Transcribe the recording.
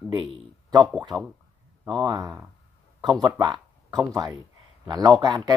để cho cuộc sống nó không vất vả, không phải là lo cái ăn cái.